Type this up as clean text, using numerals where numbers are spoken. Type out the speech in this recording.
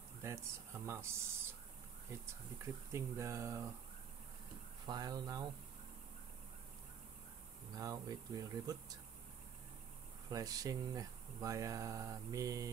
That's a must. It's decrypting the file now. Now it will reboot, flashing via Mi.